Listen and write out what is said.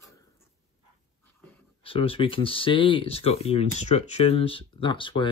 So as we can see, it's got your instructions. That's where